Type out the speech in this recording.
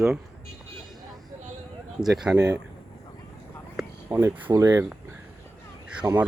যেখানে অনেক ফুলের সমারোহ।